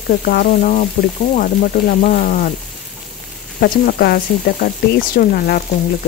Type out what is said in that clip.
காரம்னா பிடிக்கும். அது மட்டும் இல்லாமல் பச்சை மிளகாய் சேர்த்தாக்கா டேஸ்ட்டும் நல்லாயிருக்கும் உங்களுக்கு.